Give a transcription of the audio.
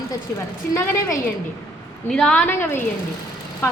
చివర చిన్నగానే వేయండి, నిదానంగా వేయండి.